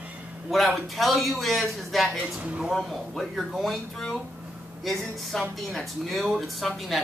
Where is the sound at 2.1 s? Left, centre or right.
Right.